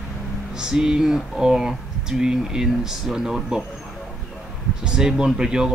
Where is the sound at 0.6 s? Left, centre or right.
Centre.